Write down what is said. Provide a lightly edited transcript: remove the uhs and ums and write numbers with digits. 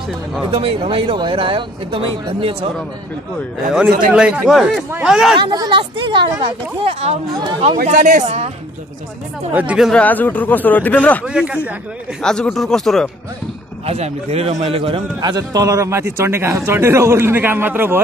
एकदमै रमाइलो भएर आयो, एकदमै धन्य छ। अनि तिमीलाई? लास्टै गाह्रो भएको थियो। दिपेन्द्र, आजको टुर कस्तो रह्यो? दिपेन्द्र, आजको टुर कस्तो रह्यो? आज हामीले धेरै रमाइलो गऱ्यौँ। आज तल र माथि चढ्ने काम, चढ्ने र ओर्लिने काम मात्र भयो।